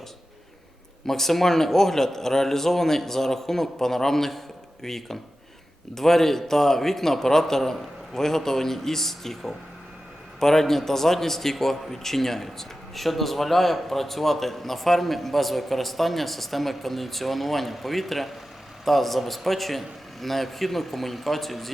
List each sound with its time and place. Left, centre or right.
1.0 s a man's voice: centre